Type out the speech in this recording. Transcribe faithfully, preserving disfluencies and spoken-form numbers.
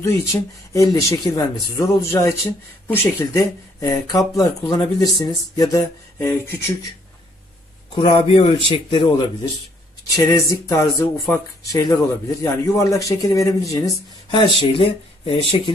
Için elle şekil vermesi zor olacağı için bu şekilde e, kaplar kullanabilirsiniz ya da e, küçük kurabiye ölçekleri olabilir. Çerezlik tarzı ufak şeyler olabilir. Yani yuvarlak şekil verebileceğiniz her şeyle e, şekil.